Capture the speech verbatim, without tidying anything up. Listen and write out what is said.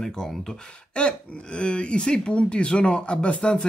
Conto. E eh, i sei punti sono abbastanza